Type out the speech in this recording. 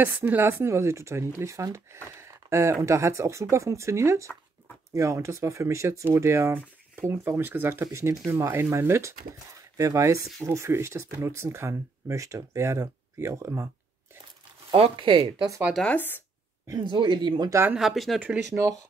Testen lassen, was ich total niedlich fand. Und da hat es auch super funktioniert. Ja, und das war für mich jetzt so der Punkt, warum ich gesagt habe, ich nehme es mir mal einmal mit. Wer weiß, wofür ich das benutzen kann, möchte, werde, wie auch immer. Okay, das war das. So, ihr Lieben. Und dann habe ich natürlich noch